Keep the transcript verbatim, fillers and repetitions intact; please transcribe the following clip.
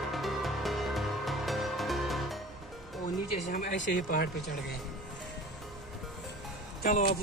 और नीचे से हम ऐसे ही पहाड़ पे चढ़ गए। चलो अब।